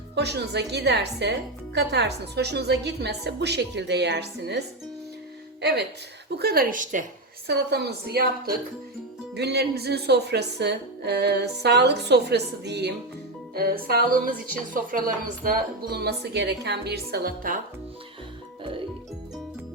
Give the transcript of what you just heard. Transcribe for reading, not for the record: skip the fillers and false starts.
Hoşunuza giderse katarsınız. Hoşunuza gitmezse bu şekilde yersiniz. Evet, bu kadar işte. Salatamızı yaptık. Günlerimizin sofrası, sağlık sofrası diyeyim. Sağlığımız için sofralarımızda bulunması gereken bir salata.